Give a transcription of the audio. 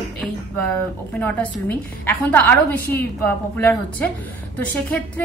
এই open water swimming এখন তো আরও বেশি পপুলার হচ্ছে, তো সেক্ষেত্রে।